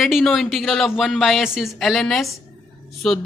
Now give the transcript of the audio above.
Already know integral of 1 by s is ln s. So